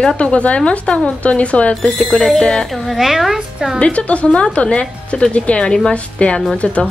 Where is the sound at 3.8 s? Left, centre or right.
Left.